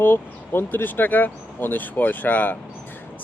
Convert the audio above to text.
29 টাকা 19 পয়সা।